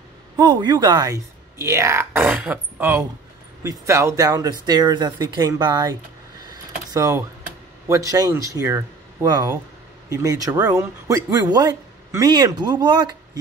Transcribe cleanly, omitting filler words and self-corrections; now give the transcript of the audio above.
Oh, you guys. Yeah. Oh, we fell down the stairs as we came by. So, what changed here? Well, we made your room. Wait, wait, what? Me and Blublox?